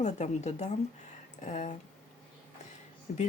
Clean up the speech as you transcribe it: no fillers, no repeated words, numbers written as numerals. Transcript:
Прикладом додам.